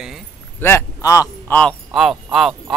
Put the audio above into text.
ले आओ आओ आओ आओ।